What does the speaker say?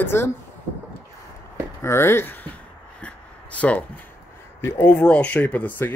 In. All right. So the overall shape of this thing.